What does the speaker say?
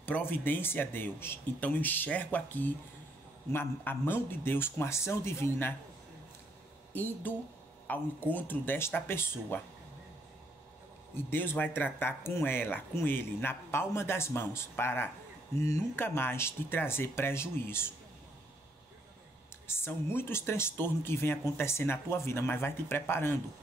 Providência a Deus. Então eu enxergo aqui a mão de Deus com ação divina indo ao encontro desta pessoa. E Deus vai tratar com ela, com ele, na palma das mãos, para nunca mais te trazer prejuízo. São muitos transtornos que vêm acontecer na tua vida, mas vai te preparando.